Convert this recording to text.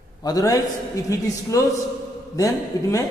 Otherwise, if it is closed, then it may